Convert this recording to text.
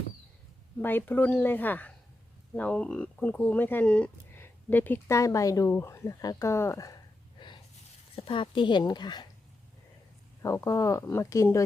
ใบพรุนเลยค่ะ เราคุณครูไม่ทัน ได้พลิกใต้ใบดูนะคะ ก็ สภาพที่เห็นค่ะ เขาก็มากินโดย